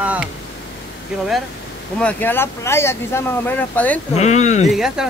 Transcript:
Quiero ver, como aquí a la playa, quizás más o menos para adentro. Llegué hasta la